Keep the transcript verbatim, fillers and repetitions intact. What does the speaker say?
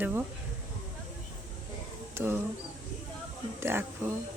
দেবো। তো দেখো।